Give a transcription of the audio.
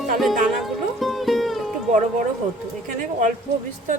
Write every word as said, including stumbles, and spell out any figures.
তাহলে দানাগুলো একটু বড় বড় হতো। এখানে অল্প বিস্তর।